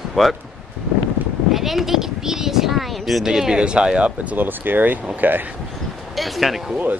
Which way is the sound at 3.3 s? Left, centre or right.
Centre.